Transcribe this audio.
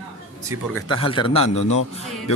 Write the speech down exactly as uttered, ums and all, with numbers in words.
Sí, porque estás alternando, ¿no? Sí.